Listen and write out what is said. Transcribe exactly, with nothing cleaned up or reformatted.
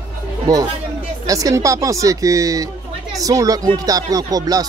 Bon, èske nou pa panse ke son lòt moun ki ta pran kòb la?